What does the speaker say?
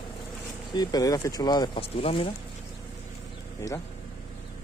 Sí, pero mira qué chulada de pastura, mira. Mira.